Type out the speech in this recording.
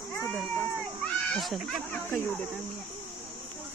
सदर का असं. कशाला? अख्खा येऊ दे त्यांना.